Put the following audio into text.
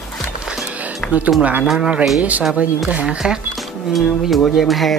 Nói chung là nó rẻ so với những cái hãng khác. Ví dụ Yamaha.